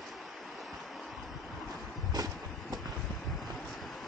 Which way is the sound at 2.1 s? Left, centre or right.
Right.